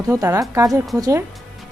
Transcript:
তারা কাজের খোঁজে।